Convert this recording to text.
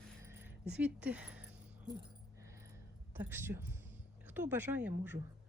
Звідти. Так що, хто бажає, можу.